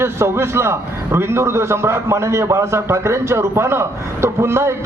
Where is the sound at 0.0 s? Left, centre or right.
Right.